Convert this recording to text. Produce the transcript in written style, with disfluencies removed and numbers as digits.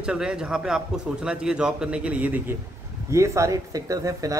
चल रहे हैं जहां पे आपको सोचना चाहिए जॉब करने के लिए। ये देखिए, ये सारे सेक्टर्स हैं।